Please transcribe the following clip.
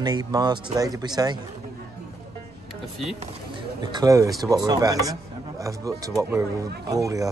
Many miles today, did we say? A few. The clue as to what we're about, to what we're rewarding.